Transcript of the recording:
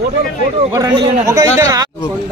ఒక ఇద్దరు.